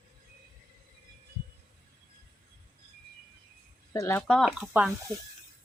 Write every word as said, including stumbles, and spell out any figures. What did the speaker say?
เสร็จแล้วก็เอาฟางคลุก